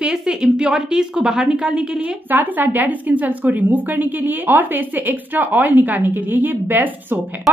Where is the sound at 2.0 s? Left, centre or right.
Right.